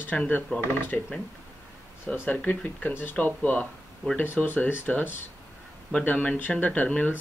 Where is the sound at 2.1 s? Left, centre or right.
Left.